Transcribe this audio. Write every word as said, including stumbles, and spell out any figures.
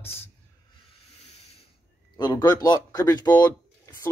Little group lot, cribbage board.